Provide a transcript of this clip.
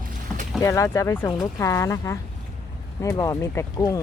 เดี๋ยวเราจะไปส่งลูกค้านะคะ ในบ่อมีแต่กุ้ง